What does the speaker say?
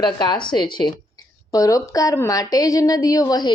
પ્રકાશે છે. પરોપકાર માટે જ નદીઓ વહે.